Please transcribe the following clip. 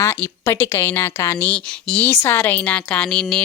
ఇప్పటికైనా కానీ ఈసారైనా కానీ.